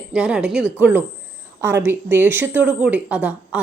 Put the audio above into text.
ഞാൻ അടങ്ങി നിൽക്കുള്ളൂ. അറബി ദേഷ്യത്തോടു കൂടി അതാ.